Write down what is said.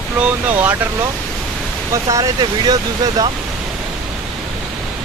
Flow ఉందో వాటర్లో. ఒకసారి అయితే వీడియో చూసేద్దాం.